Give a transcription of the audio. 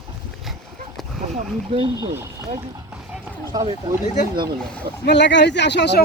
আমার লেখা হয়েছে, আসো আসো।